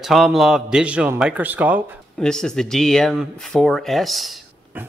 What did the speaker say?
Tomlov digital microscope. This is the DM4S.